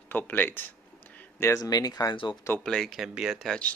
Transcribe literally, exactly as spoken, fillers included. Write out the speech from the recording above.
Top plate. There's many kinds of top plate can be attached.